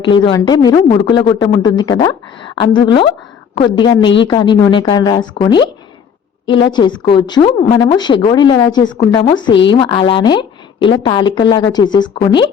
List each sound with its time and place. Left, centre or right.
0.0 s a woman's voice: centre